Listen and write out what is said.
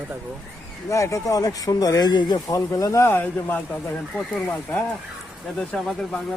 না, এটা তো অনেক সুন্দর। এই যে ফল পেলে না, এই যে মালটা দেখেন, প্রচুর মালটা। হ্যাঁ, এদেশে আমাদের বাংলা।